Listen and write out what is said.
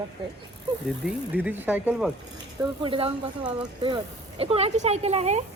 दीदी, दीदीची सायकल बघ. तो पुढे जाऊन कसं बघतोय बघ. ए, कोणाची सायकल आहे?